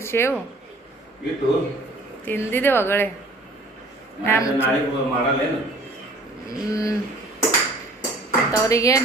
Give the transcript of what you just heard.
ಶೇವು. ಇಟ್ಟು. ತಿಂದಿದೆ ಒಗಳೆ. ನಾಳೆ ಮಾಡಲ್ಲೇನು? ಅವರಿಗೆ.